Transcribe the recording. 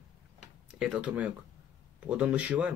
Evet, oturma yok. Bu odanın ışığı var mı?